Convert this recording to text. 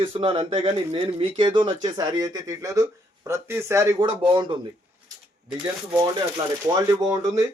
తీస్తున్నాను, అంతేగాని నేను మీకేదో నచ్చే శారీ అయితే తీయట్లేదు. ప్రతి శారీ కూడా బాగుంటుంది, డిజైన్స్ బాగుంటాయి, అట్లానే క్వాలిటీ బాగుంటుంది.